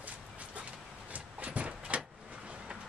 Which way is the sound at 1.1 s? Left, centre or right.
Right.